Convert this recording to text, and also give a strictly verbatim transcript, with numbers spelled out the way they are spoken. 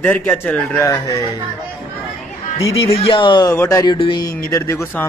इधर क्या चल रहा है? दीदी भैया what are you doing? इधर देखो सामने।